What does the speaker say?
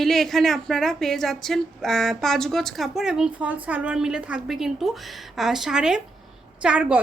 মিলে এখানে আপনারা পেয়ে যাচ্ছেন 5 গজ কাপড় এবং ফল সালোয়ার মিলে থাকবে কিন্তু 4.5 গজ।